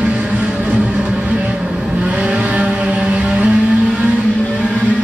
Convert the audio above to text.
(no speech)